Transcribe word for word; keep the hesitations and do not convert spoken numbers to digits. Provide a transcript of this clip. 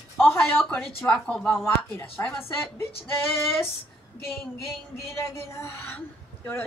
おはよう、こんにちは、こんばんは。いらっしゃいませ。ビーチです。ギンギンギラギラ。よろ。